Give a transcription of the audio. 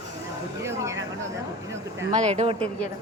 ഉമ്മ ലഡു പൊട്ടിയിരിക്കണം.